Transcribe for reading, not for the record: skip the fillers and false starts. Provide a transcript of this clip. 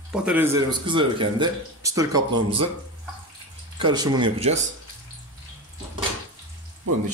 Patateslerimiz kızarırken de çıtır kaplamamızın karışımını yapacağız. Bunun